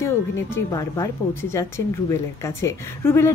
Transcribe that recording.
অভিনেত্রী বারবার পৌঁছে যাচ্ছেন রুবেলের কাছে। রুবেলের।